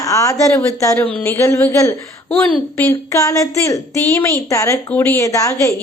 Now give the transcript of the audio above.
ஆதரவு தரும் நிகழ்வுகள் உன் பிற்காலத்தில் தீமை தரக்கூடியதாக.